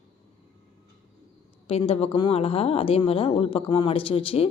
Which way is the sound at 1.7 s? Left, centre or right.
Left.